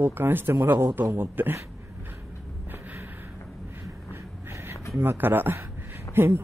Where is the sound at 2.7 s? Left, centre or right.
Right.